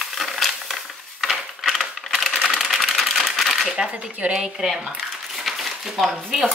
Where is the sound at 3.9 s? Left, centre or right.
Right.